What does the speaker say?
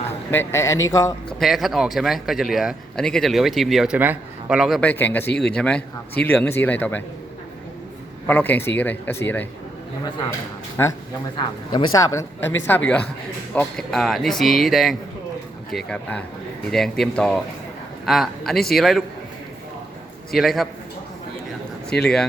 ไม่อันนี้เขาแพ้คัดออกใช่ไหมก็จะเหลือ อันนี้ก็จะเหลือไว้ทีมเดียวใช่ไหมพอเราก็ไปแข่งกับสีอื่นใช่ไหมสีเหลืองกับสีอะไรต่อไปพอเราแข่งสีอะไรกับสีอะไร ยังไม่ทราบเลยครับ ฮะ ยังไม่ทราบเลย ยังไม่ทราบนะเอ้ยไม่ทราบอีกเหรอโอเคนี่สีแดงโอเคครับสีแดงเตรียมต่ออันนี้สีอะไรลูกสีอะไรครับ สีเหลือง